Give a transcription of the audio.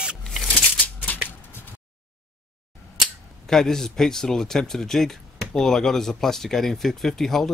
Okay, this is Pete's little attempt at a jig. All that I got is a plastic 18650 holder.